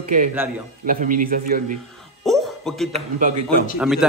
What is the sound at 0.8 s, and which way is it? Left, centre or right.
Speech, right.